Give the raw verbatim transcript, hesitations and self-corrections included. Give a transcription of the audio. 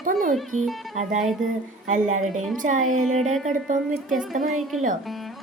നോക്കി. അതായത് എല്ലാവരുടെയും ചായയിലയുടെ കടുപ്പം വ്യത്യസ്തമായിരിക്കുമല്ലോ.